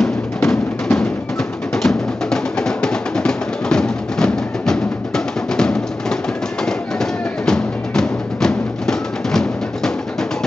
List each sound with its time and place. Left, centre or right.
0.0 s music: centre